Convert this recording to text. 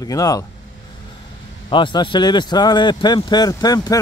Original. A s naše lijeve strane Pemper.